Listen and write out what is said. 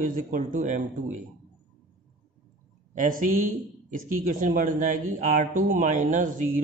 Is equal to M2A। ऐसी इसकी equation बढ़ जाएगी R2 minus 0।